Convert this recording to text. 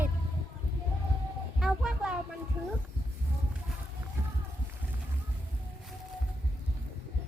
เอาพวกเราบันทึก